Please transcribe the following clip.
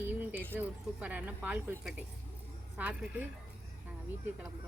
Evening டயத்தில் ஒரு சூப்பரான பால் கொழுக்கட்டை சாப்பிட்டுட்டு நாங்கள் வீட்டுக்கு கிளம்புறோம்.